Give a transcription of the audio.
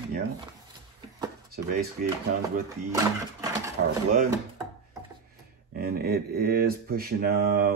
Yeah. So basically it comes with the power plug, and it is pushing out.